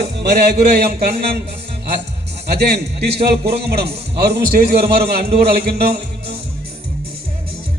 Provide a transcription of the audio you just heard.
மரியாதைக்குரிய M Kannan Ajayan tea stall Kurangumadam அவருக்கும் stage வருமாறு உங்கள் அன்போடு அழைக்கின்றோம்.